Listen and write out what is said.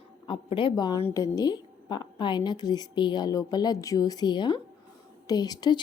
అప్పుడే బాగుంటుంది. పైన క్రిస్పీగా, లోపల జ్యూసీగా, టేస్ట్.